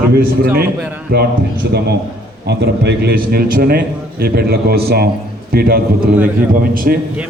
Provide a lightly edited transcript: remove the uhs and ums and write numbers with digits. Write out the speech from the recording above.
సర్వేశ్వరుని ప్రార్థించుదాము. అందరం పైకి లేచి నిల్చొని ఈ బిడ్డల కోసం పీఠాధిపతులు ఏకీభవించి.